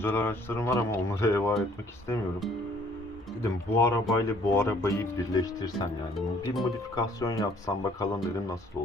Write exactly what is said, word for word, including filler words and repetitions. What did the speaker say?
Güzel araçlarım var ama onları heba etmek istemiyorum. Dedim bu arabayla bu arabayı birleştirsem, yani bir modifikasyon yapsam bakalım dedim nasıl olur.